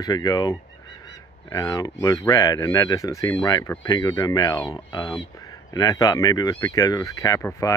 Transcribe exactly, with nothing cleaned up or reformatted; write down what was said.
Ago uh, was red, and that doesn't seem right for Pingo de Mel. Um, and I thought maybe it was because it was caprified.